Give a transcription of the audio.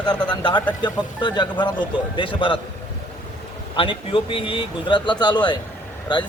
करतात आणि 10% फक्त जगभरात होतो, देशभरात. आणि POP ही गुजरातला चालू आहे. राजस्थान.